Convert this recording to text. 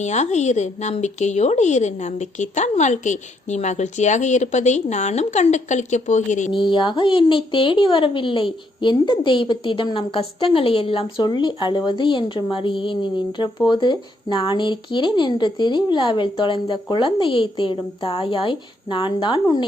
இரு, நம்பிக்கையோடு இரு. நம்பிக்கைத்தான் வாழ்க்கை. நீ மகிழ்ச்சியாக இருப்பதை நானும் கண்டு களிக்கப் போகிறேன். நீயாக என்னை தேடி வரவில்லை. எந்த தெய்வத்திடம் நம் கஷ்டங்களை எல்லாம் சொல்லி அழுவது என்று மருகி நீ நின்றபோது நான் இருக்கிறேன் என்று திருவிழாவில் தொலைந்த குழந்தையை தேடும் தாயாய் நான் தான் உன்னை.